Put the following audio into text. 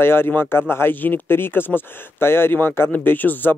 تیار یِوان کرنہٕ، ہایجیٖنِک طریٖقس منٛز تیار یِوان کرنہٕ۔ بیٚیہِ چھُ۔